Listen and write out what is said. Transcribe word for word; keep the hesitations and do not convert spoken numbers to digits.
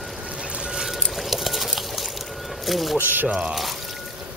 おっしゃー。